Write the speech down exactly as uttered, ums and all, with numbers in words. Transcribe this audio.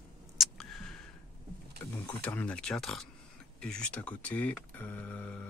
Donc au terminal quatre, et juste à côté, euh,